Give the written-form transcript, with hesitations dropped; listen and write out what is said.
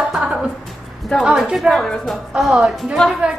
你在我这边，我这边测。哦，你在这边。